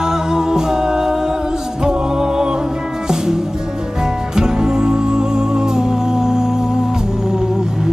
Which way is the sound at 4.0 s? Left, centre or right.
Right.